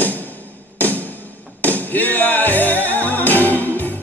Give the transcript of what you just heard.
Here I am.